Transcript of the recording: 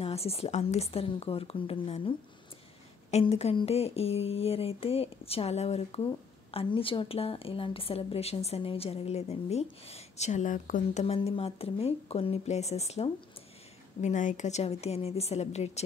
ఆశీస్సులు అందిస్తారని కోరుకుంటున్నాను. ఎందుకంటే ఈ ఇయర్ అయితే చాలా వరకు అన్ని చోట్ల ఇలాంటి సెలబ్రేషన్స్ అనేవి జరగలేదండి. చాలా కొంతమంది మాత్రమే కొన్ని ప్లేసెస్లో వినాయక చవితి అనేది సెలబ్రేట్.